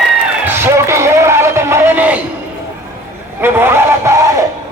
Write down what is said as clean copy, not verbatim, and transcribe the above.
शेवटी येऊन आलं तर मरण येईल, मी भोगायला तयार आहे.